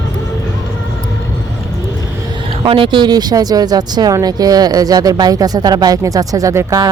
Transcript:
অনেকেই রিক্সায় চলে যাচ্ছে, অনেকে যাদের বাইক আছে তারা বাইক নিয়ে যাচ্ছে, যাদের কার।